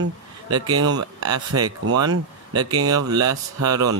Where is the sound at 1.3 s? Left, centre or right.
Right.